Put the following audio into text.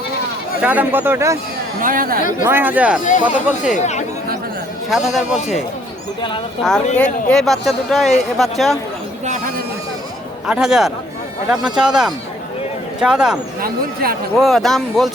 চা দাম কত এটা? 9,000। কত বলছে? 7,000 বলছে। আর এ বাচ্চা দুটো, এ বাচ্চা 8,000। এটা আপনার চা দাম? চা দাম? ও দাম বলছে।